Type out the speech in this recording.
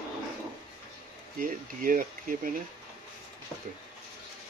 ये दिए रखी है मैंने।